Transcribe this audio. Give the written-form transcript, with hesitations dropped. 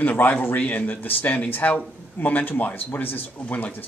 The rivalry and the standings, how momentum-wise, what does this win like this